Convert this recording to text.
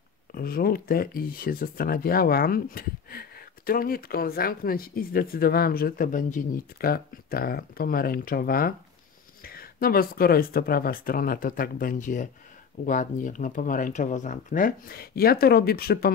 Żółte i się zastanawiałam, którą nitką zamknąć i zdecydowałam, że to będzie nitka ta pomarańczowa. No bo skoro jest to prawa strona, to tak będzie ładnie, jak na pomarańczowo zamknę. Ja to robię przy